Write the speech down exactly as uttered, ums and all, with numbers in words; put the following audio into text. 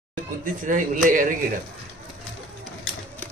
குதிச்சுதான் உள்ள இறங்கிடும்.